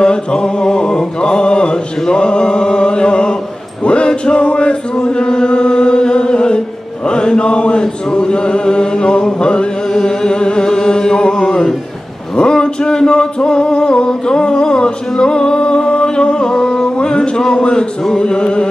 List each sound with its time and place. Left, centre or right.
0.0 s chant: centre
12.4 s male singing: left
18.0 s music: centre